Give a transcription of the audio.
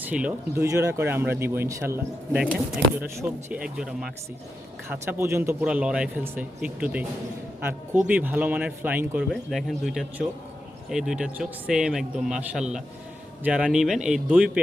ছিল, দুই জোড়া করে আমরা দিব ইনশাল্লাহ। দেখেন এক জোড়া সবজি, এক জোড়া মাক্সি, খাঁচা পর্যন্ত পুরো লড়াই ফেলছে একটুতেই, আর খুবই ভালো মানের ফ্লাইং করবে। দেখেন দুইটা চোখ, এই দুইটা চোখ সেম একদম মাশাল্লাহ। যারা নিবেন এই দুই।